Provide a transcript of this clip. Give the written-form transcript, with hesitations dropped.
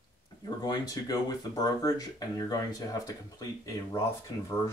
You're going to go with the brokerage and you're going to have to complete a Roth conversion.